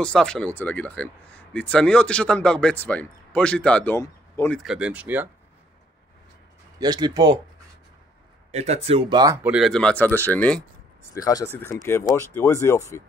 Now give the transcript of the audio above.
נוסף שאני רוצה להגיד לכם, ניצניות יש אותן בהרבה צבעים. פה יש לי את האדום, בואו נתקדם שנייה. יש לי פה את הצהובה, בואו נראה את זה מהצד השני. סליחה שעשיתי לכם כאב ראש, תראו איזה יופי.